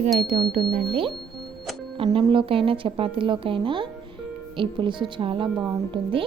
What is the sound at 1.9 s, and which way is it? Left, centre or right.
A woman's voice, centre.